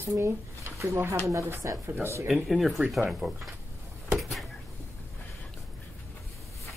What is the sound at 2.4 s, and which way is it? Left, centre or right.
Speech, centre.